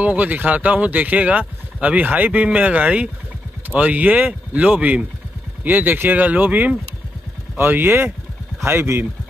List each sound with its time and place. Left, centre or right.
0.0 s speech: right